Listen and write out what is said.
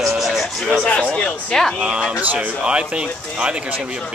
throughout the fall. Yeah. So I think there's going to be a